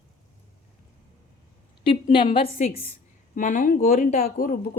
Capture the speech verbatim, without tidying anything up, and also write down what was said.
Tip number six, మనం గోరింటాకు రుబ్బుకు.